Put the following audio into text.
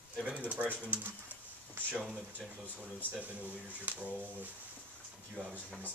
Have any of the freshmen shown the potential to sort of step into a leadership role with you obviously?